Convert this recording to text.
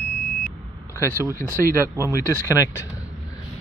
Okay, so we can see that when we disconnect